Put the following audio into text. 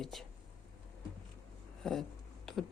Тут.